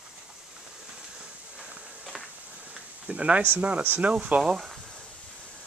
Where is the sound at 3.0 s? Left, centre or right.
Right.